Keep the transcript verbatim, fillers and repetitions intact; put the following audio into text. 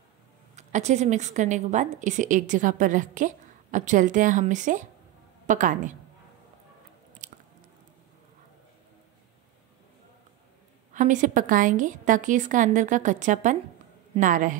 अच्छे से मिक्स करने के बाद इसे एक जगह पर रख के अब चलते हैं हम इसे पकाने। हम इसे पकाएंगे ताकि इसका अंदर का कच्चापन ना रहे।